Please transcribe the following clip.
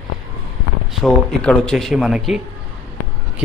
So ఇక్కడ వచ్చేసి మనకి.